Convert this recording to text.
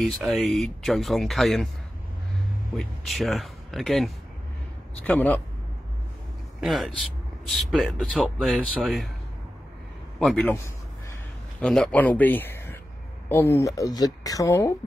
Is a Joe's Long Cayin, which again, it's coming up. Yeah, it's split at the top there, so won't be long. And that one will be on the carb.